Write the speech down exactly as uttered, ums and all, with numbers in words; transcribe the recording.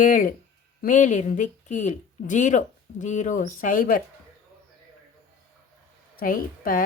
ஏழு மேலிருந்து கீழ். ஜீரோ ஜீரோ சைபர் சைபர்.